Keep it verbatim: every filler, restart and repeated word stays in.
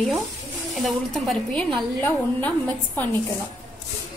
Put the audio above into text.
இந்த உளுத்தம் பருப்பையும் நல்லா ஒன்றா மிக்ஸ் பண்ணிக்கணும்.